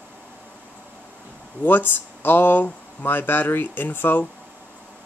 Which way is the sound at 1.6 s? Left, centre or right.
Left.